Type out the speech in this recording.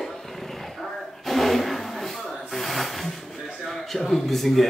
Shaafi bisinka.